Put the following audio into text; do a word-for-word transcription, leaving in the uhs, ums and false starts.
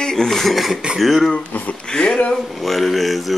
Get him. Get him. What it is.